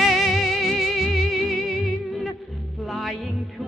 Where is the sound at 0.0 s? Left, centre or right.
Centre.